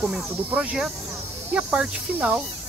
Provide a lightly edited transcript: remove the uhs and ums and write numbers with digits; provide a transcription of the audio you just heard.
Documento do projeto e a parte final.